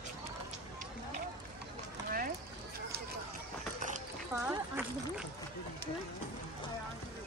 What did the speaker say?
Ouais.